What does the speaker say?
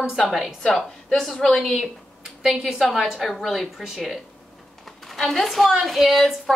Somebody. So this is really neat. Thank you so much. I really appreciate it. And this one is